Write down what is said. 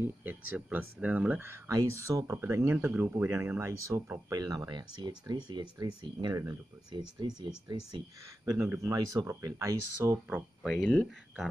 H plus. ഇതിനെ നമ്മൾ isopropyl, ഇങ്ങനത്തെ ഗ്രൂപ്പ് വരികയാണെങ്കിൽ നമ്മൾ ഐസോപ്രൊപ്പൈൽ എന്നാണ് പറയുക. CH3 CH3 C ഇങ്ങനെ വരുന്ന group, CH3 CH3 C വരുന്ന ഗ്രൂപ്പ് നമ്മൾ ഐസോപ്രൊപ്പൈൽ. ഐസോപ്രൊപ്പൈൽ.